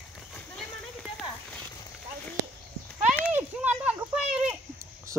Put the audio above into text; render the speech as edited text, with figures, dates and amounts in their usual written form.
नोंलाय मा नागिरदों? फै बिथिं मानो थांखो, फै ओरै।